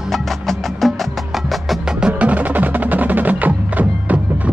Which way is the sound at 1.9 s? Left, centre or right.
Centre.